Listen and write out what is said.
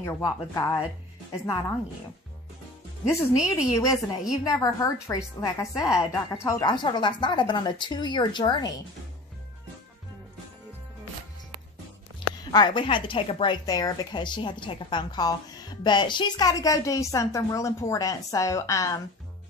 Your walk with God is not on you. This is new to you, isn't it? You've never heard Teresa, like I said, like I told her last night, I've been on a 2-year journey. All right, we had to take a break there because she had to take a phone call, but she's got to go do something real important. So,